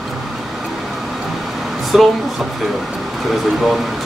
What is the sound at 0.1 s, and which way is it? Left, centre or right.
Vehicle, centre.